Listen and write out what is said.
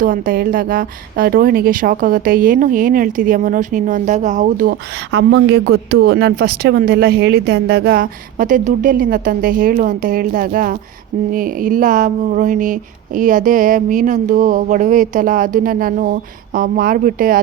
ಅಂತ ಹೇಳಿದಾಗ ರೋಹಿಣಿಗೆ ಶಾಕ್ ಆಗುತ್ತೆ. ಏನು ಏನು ಹೇಳ್ತಿದ್ಯಾ ಮನೋಜ್ ನೀನು ಅಂದಾಗ, ಹೌದು ಅಮ್ಮಂಗೆ ಗೊತ್ತು, ನಾನು ಫಸ್ಟೇ ಒಂದೆಲ್ಲ ಹೇಳಿದ್ದೆ ಅಂದಾಗ, ಮತ್ತು ದುಡ್ಡೆಲ್ಲಿಂದ ತಂದೆ ಹೇಳು ಅಂತ ಹೇಳಿದಾಗ, ಇಲ್ಲ ರೋಹಿಣಿ, ಈ ಅದೇ ಮೀನೊಂದು ಒಡವೆ ಇತ್ತಲ್ಲ ಅದನ್ನು ನಾನು ಮಾರಿಬಿಟ್ಟೆ.